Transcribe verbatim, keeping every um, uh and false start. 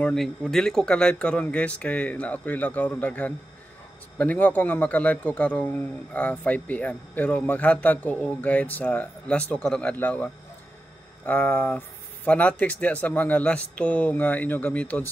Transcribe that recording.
Morning. O dili ko ka-live karon guys kay naa ako'y lakaw ron daghan. Paninguha ko nga maka-live ko karong uh, five P M. Pero maghatag ko og guide sa lasto karong adlaw. Uh, fanatics diya sa mga lasto nga inyo gamiton.